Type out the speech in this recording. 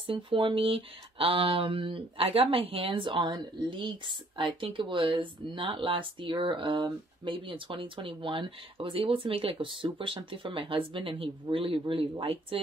For me. I got my hands on leeks. I think it was not last year, maybe in 2021. I was able to make like a soup or something for my husband, and he really, really liked it.